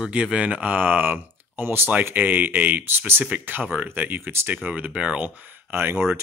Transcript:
Were given almost like a specific cover that you could stick over the barrel in order to